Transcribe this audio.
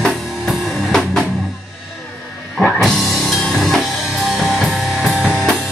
(no speech)